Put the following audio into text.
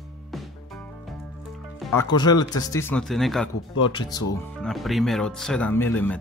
Ako želite stisnuti nekakvu pločicu, na primjer od 7 mm.